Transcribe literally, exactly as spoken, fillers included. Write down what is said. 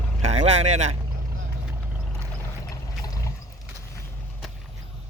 ถ่ายข้างล่างเนี่ยนะ